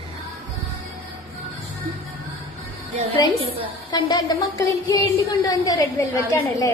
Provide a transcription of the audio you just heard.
Friends കണ്ട എന്റെ മക്കൾ എനിക്ക് വേണ്ടി കൊണ്ടുവന്ന റെഡ് വെൽവെറ്റ് ആണല്ലേ.